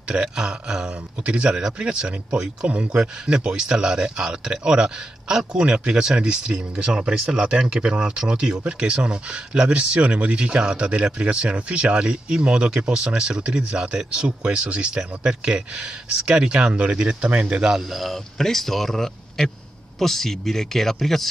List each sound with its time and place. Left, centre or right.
0.1 s speech: centre
17.7 s speech: centre